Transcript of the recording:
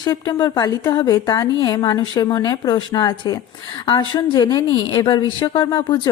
September পালিত হবে তা নিয়ে মানুষের মনে প্রশ্ন আছে। আসুন জেনে নিই এবার বিশ্বকর্মা পুজো।